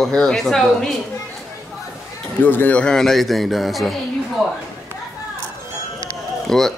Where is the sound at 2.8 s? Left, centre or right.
Centre.